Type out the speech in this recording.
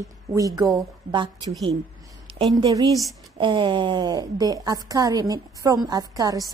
We go back to Him. And there is the Adhkar, from Adhkar.